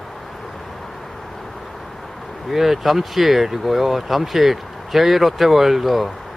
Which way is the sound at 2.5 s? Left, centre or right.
Centre.